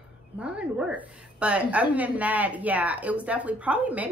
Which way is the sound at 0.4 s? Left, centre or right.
Centre.